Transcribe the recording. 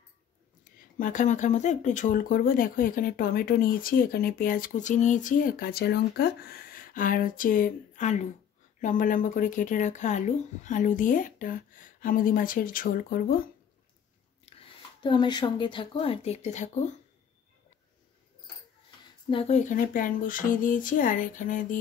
মাখা মাখা মতো একটু ঝোল করব। দেখো এখানে টমেটো নিয়েছি, এখানে পেঁয়াজ কুচি নিয়েছি, কাঁচা লঙ্কা আর হচ্ছে আলু, লম্বা লম্বা করে কেটে রাখা আলু দিয়ে একটা আমুদি মাছের ঝোল করব। তো আমার সঙ্গে থাকো আর দেখতে থাকো। দেখো এখানে প্যান বসিয়ে দিয়েছি আর এখানে দিয়ে